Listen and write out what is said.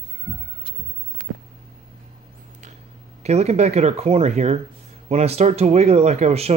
Okay, looking back at our corner here, when I start to wiggle it like I was showing